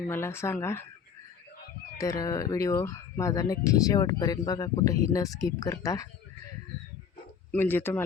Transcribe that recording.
मला सांगा. तर व्हिडिओ माझा नक्की शेवटपर्यंत बघा, कुठंही न स्किप करता, म्हणजे तुम्हाला.